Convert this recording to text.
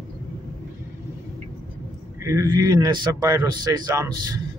Eu vivi nesse bairro 6 anos.